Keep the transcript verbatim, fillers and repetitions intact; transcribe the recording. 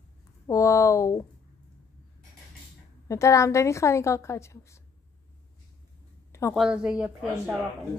ვაუ. ნეტა რამდენი ხანი გაქაჩავს? ჩვენ ყველაზე იაფიანი დავაყენეთ.